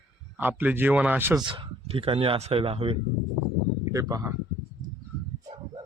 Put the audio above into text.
आपले जीवन अशाच ठिकाणी असायला हवे. हे पहा.